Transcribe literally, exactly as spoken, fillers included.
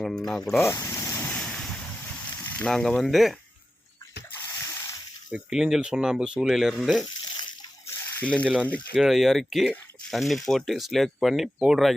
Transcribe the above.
கூட நாங்கள் வந்து கிளிஞ்சல் சுண்ணாம்பு சூளையிலேருந்து கிளிஞ்சல் வந்து கீழே இறக்கி தண்ணி போட்டு ஸ்லேக் பண்ணி பவுடராக்கி.